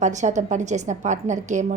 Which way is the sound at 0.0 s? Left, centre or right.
Right.